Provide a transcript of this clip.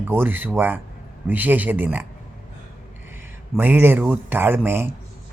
ಗೌರವಿಸುವ ವಿಶೇಷ ದಿನ. ಮಹಿಳೆಯರು ತಾಳ್ಮೆ.